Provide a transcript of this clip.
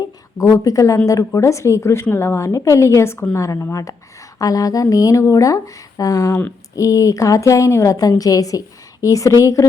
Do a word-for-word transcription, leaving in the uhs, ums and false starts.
గోపికలందరూ కూడా శ్రీకృష్ణుల వారిని పెళ్లి చేసుకున్నారన్నమాట. అలాగా నేను కూడా ఈ కాత్యాయని వ్రతం చేసి ఈ శ్రీకృష్ణ.